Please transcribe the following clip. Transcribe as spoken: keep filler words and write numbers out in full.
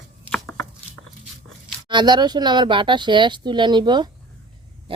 আদা রসুন আমার বাটা শেষ, তুলে নিব।